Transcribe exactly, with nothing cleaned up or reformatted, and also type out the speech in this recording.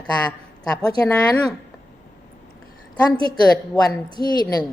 นะคะค่ะเพราะฉะนั้น ท่านที่เกิดวันที่หนึ่ง